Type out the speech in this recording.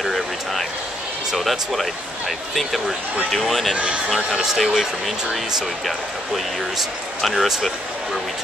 Every time. So that's what I think that we're doing, and we've learned how to stay away from injuries, so we've got a couple of years under us with where we